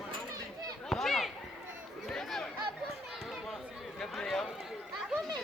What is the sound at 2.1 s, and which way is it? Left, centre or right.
Chatter, centre.